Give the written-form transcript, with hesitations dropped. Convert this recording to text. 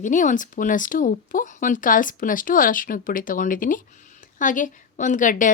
ಒಂದು ಸ್ಪೂನಷ್ಟು ಉಪ್ಪು, ಒಂದು ಕಾಲು ಸ್ಪೂನಷ್ಟು ಅರಶಿನದ ಪುಡಿ ತೊಗೊಂಡಿದ್ದೀನಿ. ಹಾಗೆ ಒಂದು ಗಡ್ಡೆ.